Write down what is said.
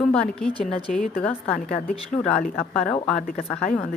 కుటుంబానికి చిన్న చేయూతగా స్థానిక అధ్యక్షులు రాలి అప్పారావు ఆర్థిక సహాయం.